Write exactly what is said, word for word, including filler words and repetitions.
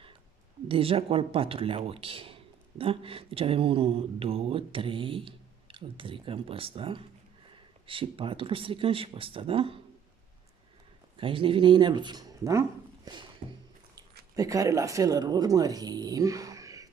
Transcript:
Deja cu al patrulea ochi, da? Deci avem unu, doi, trei, îl stricăm pe ăsta și patru, îl stricăm și pe ăsta, da? Că aici ne vine ineluțul, da? Pe care la fel îl urmărim.